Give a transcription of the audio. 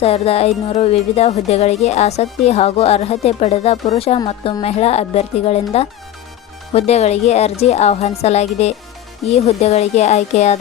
1500 ವಿವಿಧ ಹುದ್ದೆಗಳಿಗೆ ಆಸಕ್ತಿ ಹಾಗೂ ಅರ್ಹತೆ ಪಡೆದ ಪುರುಷ ಮತ್ತು ಮಹಿಳಾ ಅಭ್ಯರ್ಥಿಗಳಿಂದ ಹುದ್ದೆಗಳಿಗೆ ಅರ್ಜಿ ಆಹ್ವಾನಿಸಲಾಗಿದೆ. ಈ ಹುದ್ದೆಗಳಿಗೆ ಆಯ್ಕೆಯಾದ.